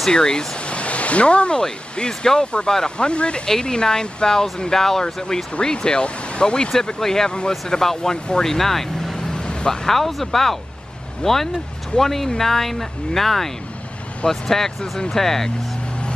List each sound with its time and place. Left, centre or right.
0.1 s speech: left
0.6 s speech: left
1.6 s speech: left
3.1 s speech: left; by 5.0 s centre
5.6 s speech: left
7.0 s speech: centre
7.2 s speech: left
8.5 s speech: centre
9.1 s vehicle: left
9.7 s speech: centre
11.2 s speech: left
12.0 s speech: centre